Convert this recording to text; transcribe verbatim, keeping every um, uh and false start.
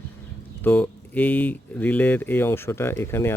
তো এই রিলের এই অংশটা এখানে।